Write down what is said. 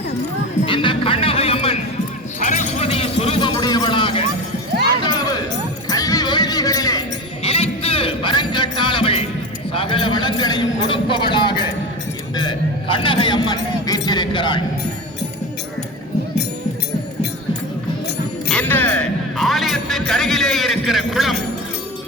இந்த கண்ணகை அம்மன் சரஸ்வதி சுரூபமுடையவளாக அந்த அளவு கல்வி வேள்விகளிலே நிலைத்து வரங்கட்டால் அவள் சகல வளங்களையும் கொடுப்பவளாக இந்த கண்ணகை அம்மன் வீற்றிருக்கிறாள். இந்த ஆலயத்துக்கு அருகிலே இருக்கிற குளம்.